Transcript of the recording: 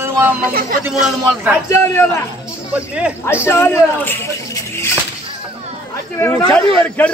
33வது மூலத்தை. கறி ஒரு.